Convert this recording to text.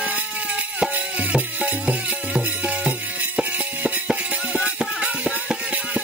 (no speech)